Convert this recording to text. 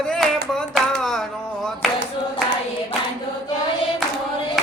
રે બંધાણો. જશોદાએ બાંધ્યો તો એ મોરે.